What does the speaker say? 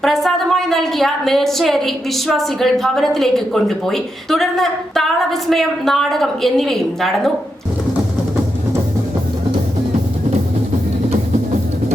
പ്രസാദമായി നൽകിയ നേർച്ചയരി വിശ്വാസികൾ ഭവനത്തിലേക്ക് കൊണ്ടുപോയി. തുടർന്ന് താളവിസ്മയം, നാടകം എന്നിവയും നടന്നു.